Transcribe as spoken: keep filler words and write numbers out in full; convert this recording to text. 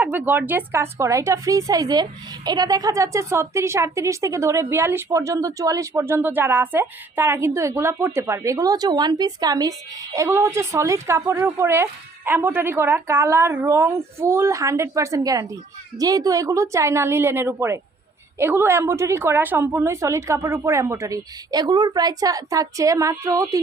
থাকবে গর্জিয়াস কাজ করা। এটা ফ্রি সাইজের। এটা দেখা যাচ্ছে ছত্রিশ আটত্রিশ থেকে ধরে বিয়াল্লিশ পর্যন্ত, চুয়াল্লিশ পর্যন্ত যারা আছে তারা কিন্তু এগুলো পরতে পারবে। এগুলো হচ্ছে ওয়ান পিস কামিজ। এগুলো হচ্ছে সলিড কাপড়ের উপরে এম্ব্রয়ডারি করা। কালার, রং ফুল hundred percent guarantee. যেহেতু এগুলো চায়না লিলেনের উপরে, এগুলো এম্ব্রয়ডারি করা, সম্পূর্ণই সলিড কাপড়ের উপর এম্ব্রয়ডারি। এগুলোর প্রাইস থাকছে মাত্র।